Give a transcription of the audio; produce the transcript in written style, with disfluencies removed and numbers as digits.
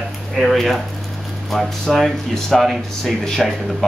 Area, like so. You're starting to see the shape of the bone.